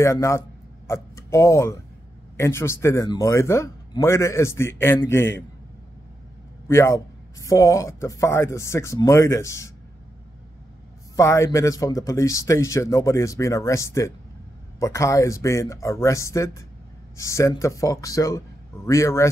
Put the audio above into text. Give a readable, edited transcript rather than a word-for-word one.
They are not at all interested in murder. Murder is the end game. We have 4 to 5 to 6 murders. 5 minutes from the police station, nobody is being arrested. Bakai is being arrested, sent to Fox Hill, rearrested.